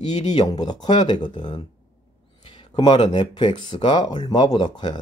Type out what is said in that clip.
1이 0보다 커야 되거든. 그 말은 fx가 얼마보다 커야